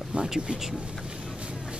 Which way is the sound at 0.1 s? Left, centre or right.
Right.